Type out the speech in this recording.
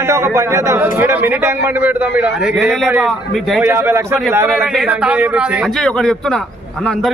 అంటే ఒక పని చేద్దాం, ఈడ mini tank bund పెడదాం. ఈడ మీకు దయచేసి 50 లక్షలు, 50 లక్షలు శాంక్షన్ చేపించి. మంచి ఒకటి చెప్తున్నా అన్న, అందరి.